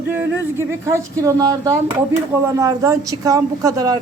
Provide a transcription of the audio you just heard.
Gördüğünüz gibi kaç kilo nardan, o bir kova nardan çıkan bu kadar.